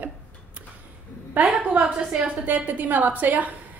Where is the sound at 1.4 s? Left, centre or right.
Right.